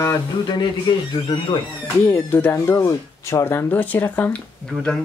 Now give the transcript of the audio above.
دو دنه دیگه‌ش دو دندوی. ای دو دندو و چهار دندو چی رقم؟ دو.